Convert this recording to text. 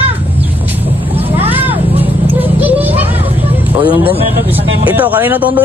O yung ito, kanino tong?